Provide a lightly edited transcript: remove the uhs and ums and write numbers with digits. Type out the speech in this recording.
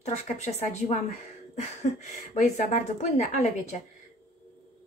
Troszkę przesadziłam, bo jest za bardzo płynne, ale wiecie,